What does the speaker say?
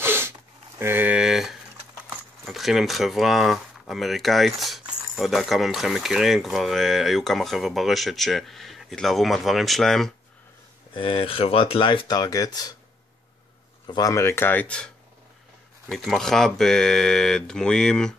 נתחיל עם חברה אמריקאית, לא יודע כמה מכם מכירים, כבר היו כמה חבר'ה ברשת שהתלהבו מהדברים שלהם. חברת Live Target, חברה אמריקאית, מתמחה בדמויים.